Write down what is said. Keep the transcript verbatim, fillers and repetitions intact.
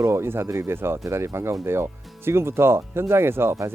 인사드리게 돼서 대단히 반가운데요. 지금부터 현장에서 발생